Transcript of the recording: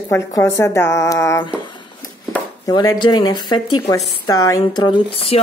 Qualcosa da... Devo leggere in effetti questa introduzione.